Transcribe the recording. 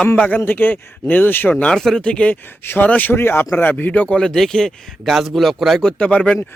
আম বাগান থেকে, নিজস্ব নার্সারি থেকে সরাসরি আপনারা ভিডিও কলে দেখে গাছগুলো ক্রয় করতে পারবেন।